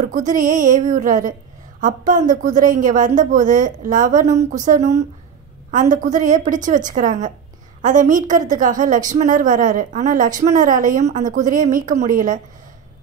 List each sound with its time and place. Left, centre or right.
0.1 s a woman's voice: right